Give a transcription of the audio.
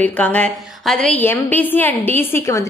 சொல்லியிருக்காங்க. அதுவே MBC and டிசிக்கு வந்து.